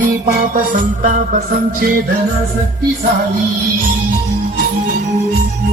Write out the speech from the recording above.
పాప సంతాప సంఛేదన శక్తిశాలి.